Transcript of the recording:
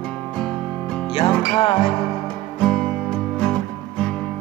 ยามค่าย